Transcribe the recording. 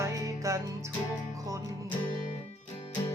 กันทุกคน